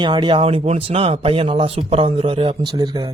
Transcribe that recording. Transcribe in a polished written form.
ஆடி ஆவணி போணுச்சுன்னா பையன் நல்லா சூப்பராக வந்துருவாரு அப்படின்னு சொல்லியிருக்காரு.